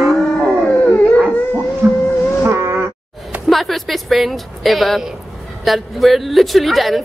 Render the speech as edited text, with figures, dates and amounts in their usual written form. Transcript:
My first best friend ever. That we're literally Dan and